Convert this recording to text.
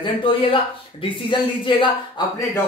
Present होइएगा, decision लीजिएगा अपने।